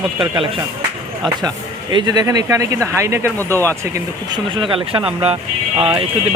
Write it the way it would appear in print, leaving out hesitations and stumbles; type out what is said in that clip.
চমৎকার কালেকশন। আচ্ছা, এই যে দেখেন এখানে কিন্তু হাইনেকের মধ্যেও আছে কিন্তু খুব সুন্দর সুন্দর কালেকশন। আমরা একটু।